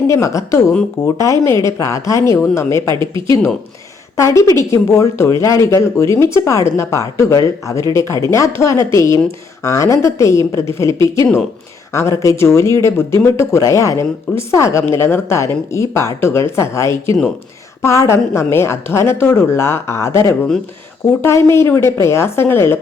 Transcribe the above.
മഹത്വവും കൂട്ടായ്മയുടെ പ്രാധാന്യവും നമ്മെ പഠിപ്പിക്കുന്നു. തടി പിടിക്കുമ്പോൾ തൊഴിലാളികൾ ഒരുമിച്ച് പാടുന്ന പാട്ടുകൾ അവരുടെ കഠിനാധ്വാനത്തെയും ആനന്ദത്തെയും പ്രതിഫലിപ്പിക്കുന്നു. അവർക്ക് ജോലിയുടെ ബുദ്ധിമുട്ട് കുറയാനും ഉത്സാഹം നിലനിർത്താനും ഈ പാട്ടുകൾ സഹായിക്കുന്നു. പാഠം നമ്മെ അധ്വാനത്തോടുള്ള ആദരവും കൂട്ടായ്മയിലൂടെ പ്രയാസങ്ങൾ.